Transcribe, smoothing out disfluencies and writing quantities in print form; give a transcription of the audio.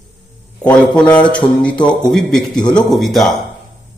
কল্পনার ছন্দিত অভিব্যক্তি হল কবিতা।